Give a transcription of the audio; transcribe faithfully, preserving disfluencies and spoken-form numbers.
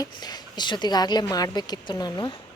ಇಷ್ಟೊತ್ತಿಗಾಗಲೇ ಮಾಡಬೇಕಿತ್ತು ನಾನು.